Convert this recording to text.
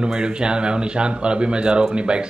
My YouTube channel. मैं हूं निशांत और अभी मैं जा रहा हूं अपनी बाइक।